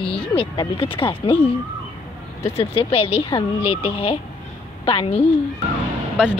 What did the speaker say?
मैं इतना भी कुछ खास नहीं। तो सबसे पहले हम लेते हैं पानी। बस।